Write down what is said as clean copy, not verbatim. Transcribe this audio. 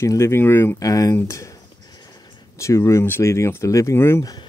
Living room and two rooms leading off the living room.